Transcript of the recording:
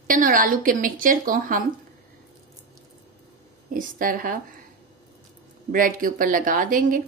Chicken और आलू के मिक्सचर को हम इस तरह ब्रेड के ऊपर लगा देंगे।